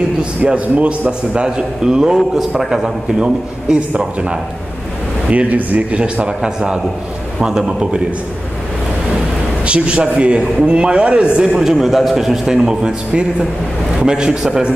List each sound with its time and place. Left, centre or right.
0.4 s a man's voice: centre
5.3 s a man's voice: right
9.7 s a man's voice: right